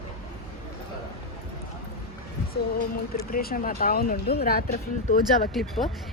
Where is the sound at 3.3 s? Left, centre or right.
Left.